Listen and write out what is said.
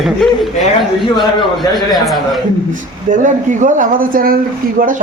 এখন ভিডিও বানাবে। দেখলেন কি গোল আমাদের চ্যানেল কি করে।